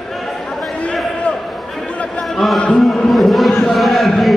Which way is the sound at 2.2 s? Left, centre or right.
Centre.